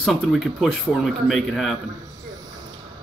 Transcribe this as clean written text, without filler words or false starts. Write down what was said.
Something we could push for and we can make it happen.